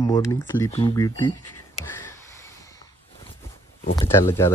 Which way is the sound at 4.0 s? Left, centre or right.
Centre.